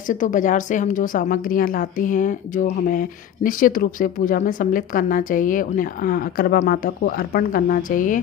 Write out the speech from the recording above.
वैसे तो बाज़ार से हम जो सामग्रियां लाते हैं जो हमें निश्चित रूप से पूजा में सम्मिलित करना चाहिए, उन्हें अकरवा माता को अर्पण करना चाहिए।